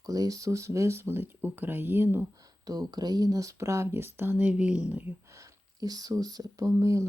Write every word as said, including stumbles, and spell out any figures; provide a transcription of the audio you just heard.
Коли Ісус визволить Україну, то Україна справді стане вільною. Ісусе, помилуй.